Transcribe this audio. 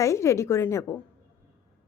Ready করে নেব।